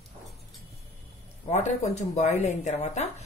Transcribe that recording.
water కొంచెం boil అయిన తర్వాత